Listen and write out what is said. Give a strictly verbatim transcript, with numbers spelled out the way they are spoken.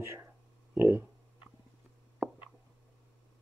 Yeah.